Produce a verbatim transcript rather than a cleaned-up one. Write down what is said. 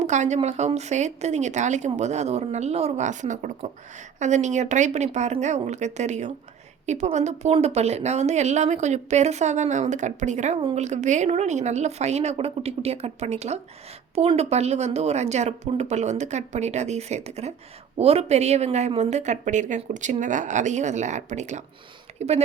காஞ்ச மிளகாவும் சேர்த்து நீங்கள் தாளிக்கும் போது அது ஒரு நல்ல ஒரு வாசனை கொடுக்கும். அதை நீங்கள் ட்ரை பண்ணி பாருங்கள், உங்களுக்கு தெரியும். இப்போ வந்து பூண்டு பல் நான் வந்து எல்லாமே கொஞ்சம் பெருசாக தான் நான் வந்து கட் பண்ணிக்கிறேன். உங்களுக்கு வேணும்னா நீங்கள் நல்லா ஃபைனாக கூட குட்டி குட்டியாக கட் பண்ணிக்கலாம். பூண்டு பல் வந்து ஒரு அஞ்சாறு பூண்டு பல் வந்து கட் பண்ணிவிட்டு அதையும் சேர்த்துக்கிறேன். ஒரு பெரிய வெங்காயம் வந்து கட் பண்ணியிருக்கேன் சின்னதாக, அதையும் அதில் ஆட் பண்ணிக்கலாம். இப்போ இந்த